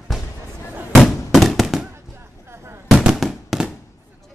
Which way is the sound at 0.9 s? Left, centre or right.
Centre.